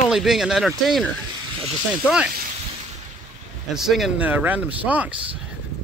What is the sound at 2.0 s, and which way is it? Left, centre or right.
Speech, centre.